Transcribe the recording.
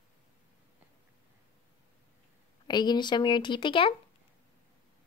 Are you going to show me your teeth again?